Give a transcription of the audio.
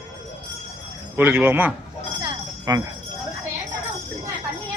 கோயிலுக்கு போவோமா? வாங்க.